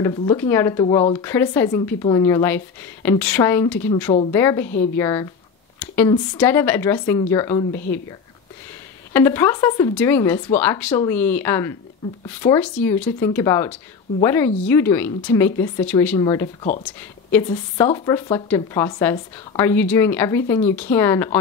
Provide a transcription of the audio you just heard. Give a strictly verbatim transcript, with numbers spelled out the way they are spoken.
Of looking out at the world, criticizing people in your life, and trying to control their behavior instead of addressing your own behavior. And the process of doing this will actually um, force you to think about, what are you doing to make this situation more difficult? It's a self-reflective process. Are you doing everything you can on